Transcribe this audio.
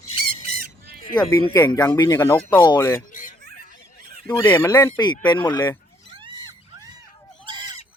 เหี้ยบินเก่งจังบินอย่างกับนกโตเลย ดูเดมันเล่นปีกเป็นหมดเลย